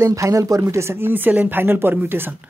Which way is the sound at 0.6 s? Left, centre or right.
Right.